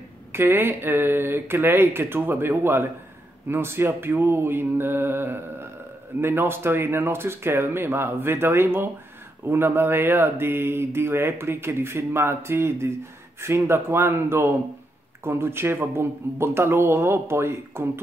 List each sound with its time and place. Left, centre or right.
0.3 s speech: right